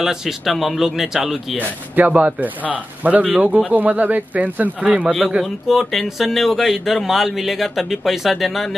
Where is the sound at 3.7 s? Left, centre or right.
Right.